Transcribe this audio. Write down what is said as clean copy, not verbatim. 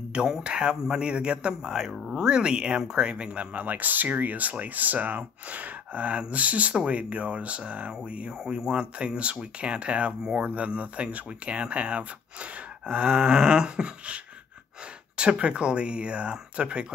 Don't have money to get them, I really am craving them. I like seriously. So this is the way it goes. We want things we can't have more than the things we can't have. Typically.